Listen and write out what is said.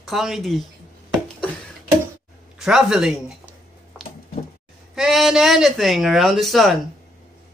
Comedy. Traveling. And anything around the sun.